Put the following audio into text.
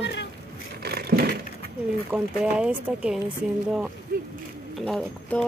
Y me encontré a esta que viene siendo la doctora.